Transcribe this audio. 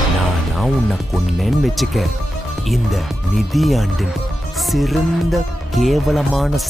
நானா உன்னை கொன்னேன்னு வச்சுக்க, இந்த நிதியாண்டின் சிறந்த கேவலமான.